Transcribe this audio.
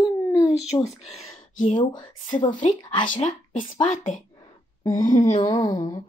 Până jos. Eu să vă frec aș vrea pe spate. Nu,